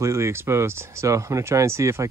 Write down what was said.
Completely exposed. So I'm gonna try and see if I